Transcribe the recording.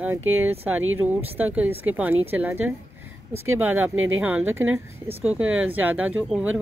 कि सारी रूट्स तक इसके पानी चला जाए। उसके बाद आपने ध्यान रखना है इसको ज़्यादा जो ओवर।